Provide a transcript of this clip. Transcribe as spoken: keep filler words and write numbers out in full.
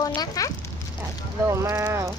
นะคะ โลมา